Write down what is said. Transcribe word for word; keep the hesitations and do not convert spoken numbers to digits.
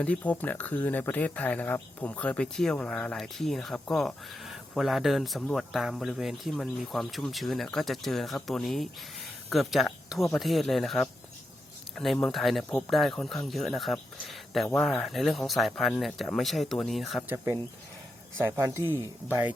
ที่พบเนี่ยคือในประเทศไทยนะครับ ผมเคยไปเที่ยวมาหลายที่นะครับ ก็ เวลาเดินสำรวจตามบริเวณที่มันมีความชุ่มชื้นเนี่ยก็จะเจอนะครับตัวนี้ เกือบจะทั่วประเทศเลยนะครับ ในเมืองไทยเนี่ยพบได้ค่อนข้างเยอะนะครับ แต่ว่าในเรื่องของสายพันธุ์เนี่ยจะไม่ใช่ตัวนี้นะครับ จะเป็น สายพันธุ์ที่ใบ